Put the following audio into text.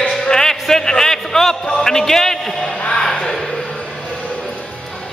Excellent, excellent, up and again.